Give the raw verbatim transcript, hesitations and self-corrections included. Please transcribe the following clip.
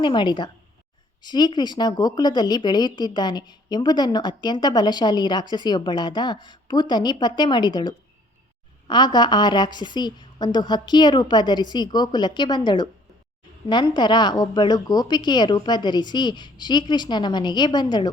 ಮಾಡಿದ. ಶ್ರೀಕೃಷ್ಣ ಗೋಕುಲದಲ್ಲಿ ಬೆಳೆಯುತ್ತಿದ್ದಾನೆ ಎಂಬುದನ್ನು ಅತ್ಯಂತ ಬಲಶಾಲಿ ರಾಕ್ಷಸಿಯೊಬ್ಬಳಾದ ಪೂತನಿ ಪತ್ತೆ ಮಾಡಿದಳು. ಆಗ ಆ ರಾಕ್ಷಸಿ ಒಂದು ಹಕ್ಕಿಯ ರೂಪ ಧರಿಸಿ ಗೋಕುಲಕ್ಕೆ ಬಂದಳು. ನಂತರ ಒಬ್ಬಳು ಗೋಪಿಕೆಯ ರೂಪ ಧರಿಸಿ ಶ್ರೀಕೃಷ್ಣನ ಮನೆಗೆ ಬಂದಳು.